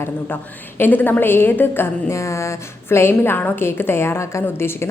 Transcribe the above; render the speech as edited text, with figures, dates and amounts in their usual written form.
കേട്ടോ. എന്നിട്ട് നമ്മൾ ഏത് ഫ്ലെയിമിലാണോ കേക്ക് തയ്യാറാക്കാൻ ഉദ്ദേശിക്കുന്നത്.